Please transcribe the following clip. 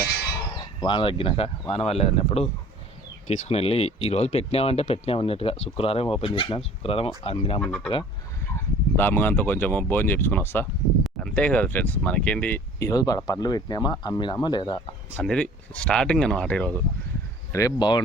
వాన తగ్గినాక, వాన వాళ్ళ అన్నప్పుడు తీసుకుని వెళ్ళి ఈరోజు పెట్టినామంటే పెట్టినామన్నట్టుగా, శుక్రవారం ఓపెన్ చేసినాం, శుక్రవారం అమ్మినామన్నట్టుగా దాముగాంతో కొంచెము భోజనం చేయించుకుని వస్తా. అంతే కదా ఫ్రెండ్స్, మనకేంది ఈరోజు పనులు పెట్టినామా అమ్మినామా లేదా అనేది స్టార్టింగ్ అనమాట. ఈరోజు రేపు బాగుంటుంది.